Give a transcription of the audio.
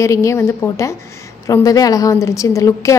இயரிங்கே வந்து போட்டேன். ரொம்பவே அழகாக வந்துருச்சு. இந்த லுக்கே.